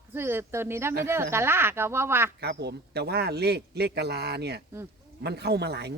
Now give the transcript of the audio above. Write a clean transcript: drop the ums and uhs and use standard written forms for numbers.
ซื้อตัวนี้นะไม่เด้อกะลาก็ว่า ครับผม แต่ว่าเลขกะลาเนี่ย มันเข้ามาหลาย